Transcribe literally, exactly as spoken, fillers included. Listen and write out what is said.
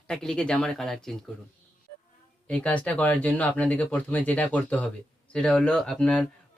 একটা ক্লিকে জামার colour change করুন। এই কাজটা করার জন্য আপনাদেরকে প্রথমে যেটা করতে হবে সেটা হলো আপনার।